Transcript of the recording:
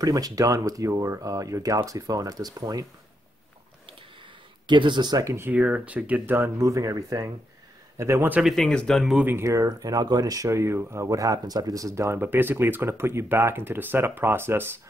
Pretty much done with your Galaxy phone at this point. Gives us a second here to get done moving everything. And then once everything is done moving here, and I'll go ahead and show you what happens after this is done, but basically it's going to put you back into the setup process.